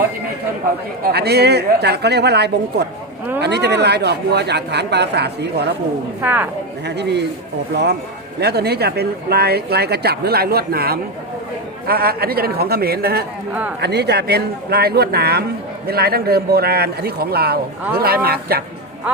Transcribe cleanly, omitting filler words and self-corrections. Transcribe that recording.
จะมีชนเผ่าจี อันนี้จะเขาเรียกว่าลายบงกฎ อันนี้จะเป็นลายดอกบัวจากฐานปราสาทศรีขอรภูมิ ค่ะ นะฮะที่มีโอบล้อม แล้วตัวนี้จะเป็นลายกระจับหรือลายลวดหนาม อันนี้จะเป็นของเขมรนะฮะ อันนี้จะเป็นลายลวดหนาม เป็นลายดั้งเดิมโบราณ อันนี้ของลาวหรือลายหมากจับ